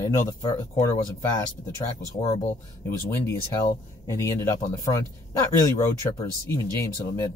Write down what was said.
I know the quarter wasn't fast, but the track was horrible. It was windy as hell, and he ended up on the front. Not really Roadtrippers. Even James will admit